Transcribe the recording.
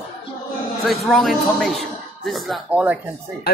So it's wrong information. This is all I can say.